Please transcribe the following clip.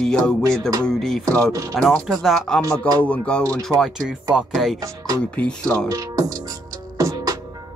With the Rudy flow. And after that, I'ma go and go and try to fuck a groupie slow.